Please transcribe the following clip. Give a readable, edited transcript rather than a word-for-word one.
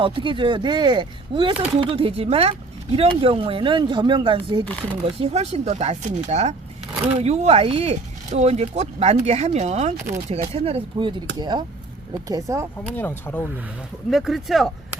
어떻게 줘요? 네, 위에서 줘도 되지만 이런 경우에는 저면관수 해주시는 것이 훨씬 더 낫습니다. 요 아이 또 이제 꽃 만개하면 또 제가 채널에서 보여드릴게요. 이렇게 해서 화분이랑 잘 어울리네요. 네, 그렇죠.